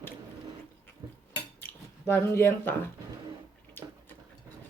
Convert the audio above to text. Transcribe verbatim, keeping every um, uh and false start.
ว่ามันแยงตา